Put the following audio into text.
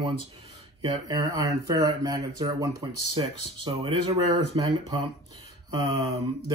Ones, you have iron ferrite magnets, they're at 1.6. So it is a rare earth magnet pump.